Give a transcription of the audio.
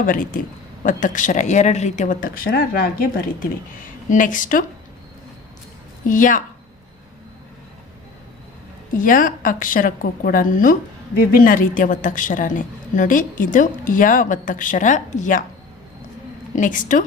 ಬರಿತೀವಿ. ಒತ್ತಕ್ಷರ, ಎರಡು ರೀತಿಯ ಒತ್ತಕ್ಷರ ರಾಗೆ ಬರಿತೀವಿ. ನೆಕ್ಸ್ಟು ಯ. ಯ ಅಕ್ಷರಕ್ಕೂ ಕೂಡ ವಿಭಿನ್ನ ರೀತಿಯ ಒತ್ತಕ್ಷರನೇ. ನೋಡಿ, ಇದು ಯ ಒತ್ತಕ್ಷರ ಯ. ನೆಕ್ಸ್ಟು.